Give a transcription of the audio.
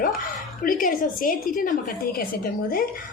புளிக்கரைசல் சேர்த்திட்டு நம்ம கத்திரிக்காய் சேர்த்தும் போது.